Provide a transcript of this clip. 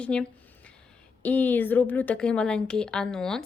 І зроблю такий маленький анонс.